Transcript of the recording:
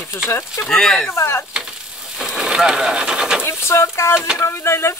Przyszedł się Jest. pożegnać. Prawda. I przy okazji robi najlepszy.